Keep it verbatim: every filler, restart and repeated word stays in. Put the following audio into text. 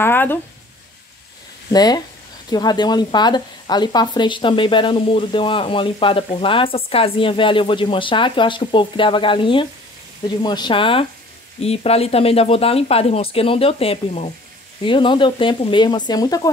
Né? Aqui eu já dei uma limpada. Ali pra frente também, beirando o muro, deu uma, uma limpada por lá. Essas casinhas velhas ali eu vou desmanchar, que eu acho que o povo criava galinha. Vou desmanchar. E pra ali também ainda vou dar uma limpada, irmãos, porque não deu tempo, irmão. Viu? Não deu tempo mesmo, assim, é muita correria.